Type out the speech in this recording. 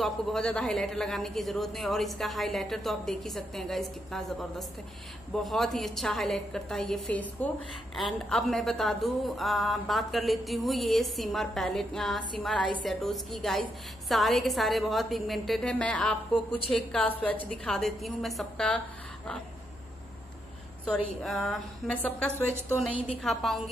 आपको बहुत ज़्यादा हाईलाइटर लगाने की जरूरत नहीं। और इसका हाईलाइटर तो आप देख ही सकते हैं गाइस कितना ज़बरदस्त है, बहुत ही अच्छा हाईलाइट करता है ये फेस को। एंड अब मैं बता दूं, बात कर लेती हूँ ये shimmer palette, shimmer eye shadows की। गाइस सारे के सारे बहुत पिगमेंटेड है। मैं आपको कुछ एक का स्वैच दिखा देती हूँ। मैं सबका स्वैच तो नहीं दिखा पाऊंगी।